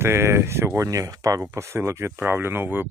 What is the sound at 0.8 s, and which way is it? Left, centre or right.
Speech, right.